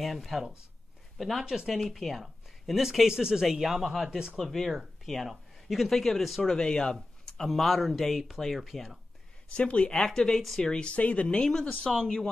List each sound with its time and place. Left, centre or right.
0.0 s speech: centre
1.4 s speech: centre
1.7 s a man's voice: centre
6.4 s speech: centre
7.4 s speech: centre
9.6 s speech: left
11.4 s speech: centre